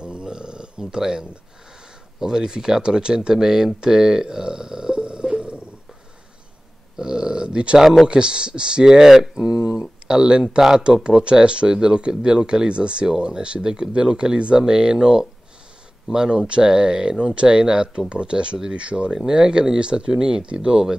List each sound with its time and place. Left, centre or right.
0.0 s burping: right
2.1 s speech: centre
7.0 s a sound: centre
7.8 s speech: centre
8.1 s speech: right
9.3 s a sound: centre
10.8 s speech: right
19.1 s speech: centre